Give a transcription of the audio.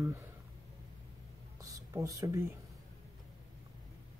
Supposed to be.